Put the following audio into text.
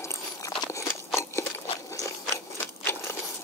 (no speech)